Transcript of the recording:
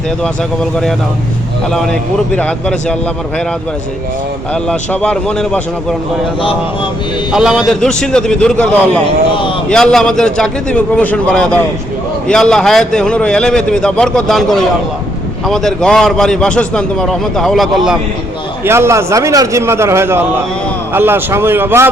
দোয়া আশা কবল করে নাও আল্লাহ। অনেক মুরব্বীর হাত বাড়াইছে আল্লাহ, আমার ভাইয়ের হাত বাড়াইছে আল্লাহ, সবার মনের বাসনা পূরণ করে দাও আল্লাহ। আমাদের দুশ্চিন্তা তুমি দূর করে দাও আল্লাহ। ইয়া আল্লাহ, আমাদের চাকরি তুমি প্রমোশন বাড়ায় দাও ইয়া আল্লাহ। হায়াতে হুনর এলেমে তুমি বরকত দান করো ইয়া আল্লাহ। আমাদের ঘর বাড়ি বাসস্থান তোমার রহমত হাওলা করলাম ইয়া আল্লাহ। জামিনার জিম্মাদার হয়ে যাও আল্লাহ। আল্লাহ, সাময়িক অভাব।